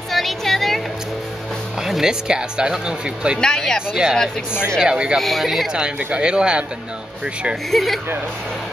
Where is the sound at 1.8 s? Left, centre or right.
Centre.